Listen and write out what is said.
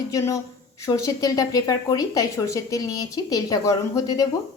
জন্য সর্ষের তেলটা প্রেফার করি, তাই সর্ষের তেল নিয়েছি। তেলটা গরম হতে দেব।